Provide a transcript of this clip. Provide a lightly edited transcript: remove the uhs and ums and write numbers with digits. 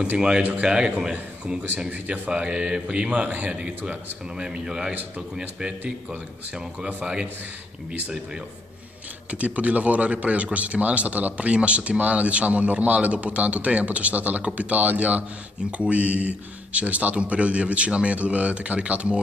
Continuare a giocare come comunque siamo riusciti a fare prima e addirittura secondo me migliorare sotto alcuni aspetti, cosa che possiamo ancora fare in vista dei playoff. Che tipo di lavoro hai ripreso questa settimana? È stata la prima settimana, diciamo, normale dopo tanto tempo, c'è stata la Coppa Italia in cui c'è stato un periodo di avvicinamento dove avete caricato molto.